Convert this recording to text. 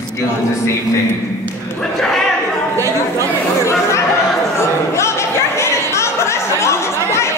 Still is the same thing. Put your hands up. Then you No, if your hand is up, let's go.